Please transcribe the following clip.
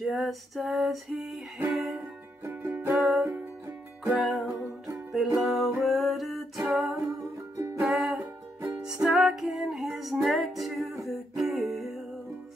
Just as he hit the ground, they lowered a tow that stuck in his neck to the gills.